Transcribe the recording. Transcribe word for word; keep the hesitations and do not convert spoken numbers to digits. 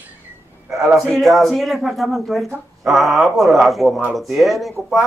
A la fiscal. Sí, Sí, le faltaban tuerca. Ah, pero algo malo tiene, compadre.